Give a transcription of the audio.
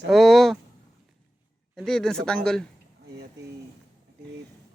Oo. Hindi, dun sa Tanggol. Ay, ati.